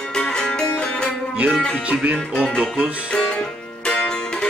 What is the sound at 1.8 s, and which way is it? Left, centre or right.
Music, right.